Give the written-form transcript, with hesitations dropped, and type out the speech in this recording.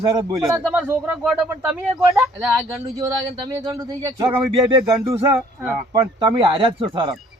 શરત બોલ્યો. પણ તમારો છોકરો ગોડો, પણ તમે એ ગોડા. એટલે આ ગંડુ જેવો લાગે ને તમે ગંડુ થઈ જાય. છો કે અમે બે બે ગંડુ છે, પણ તમે હાર્યા જ છો શરત.